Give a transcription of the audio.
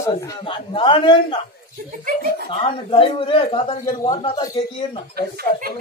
நானே நான் டிரைவரு காத்தாடிக்கு எனக்கு ஓட்டினா தான் கேத்தியேன்னா.